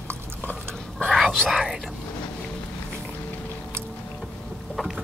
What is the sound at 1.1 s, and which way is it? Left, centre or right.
Whispering, centre.